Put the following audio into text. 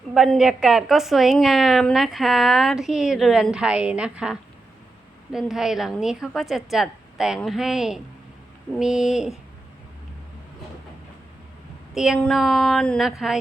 บรรยากาศก็สวยงามนะคะที่เรือนไทยนะคะ เรือนไทยหลังนี้เขาก็จะจัดแต่งให้ มี เตียงนอนนะคะ